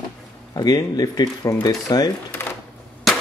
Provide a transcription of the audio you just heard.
Again lift it from this side.